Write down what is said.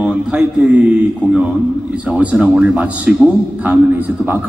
타이페이 공연 이제 어제랑 오늘 마치고 다음에는 이제 또 마카오.